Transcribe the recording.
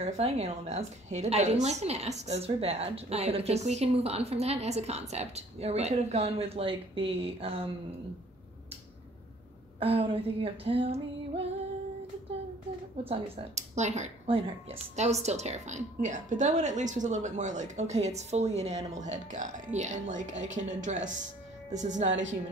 Terrifying animal mask. Hated those. I didn't like the masks. Those were bad. I think we can move on from that as a concept. Or we could have gone with like the oh, what am I thinking of? Tell me why. What song is that? Lionheart. Lionheart, yes. That was still terrifying. Yeah, but that one at least was a little bit more like, okay, it's fully an animal head guy. Yeah. And like I can address this is not a human.